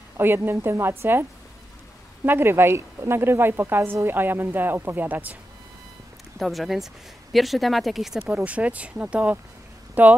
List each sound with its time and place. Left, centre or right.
0.2 s a woman's voice: right
2.2 s a woman's voice: right
6.3 s speech: centre
8.5 s speech: right